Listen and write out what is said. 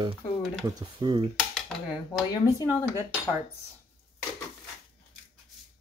Food. With the food. Okay, well, you're missing all the good parts.